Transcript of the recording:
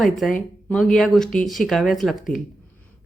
व्हायचं आहे, मग या गोष्टी शिकाव्याच लागतील.